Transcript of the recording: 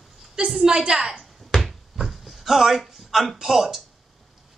This is my dad. Hi, I'm Pod.